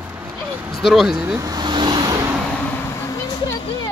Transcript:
З дороги зійди. Він краде.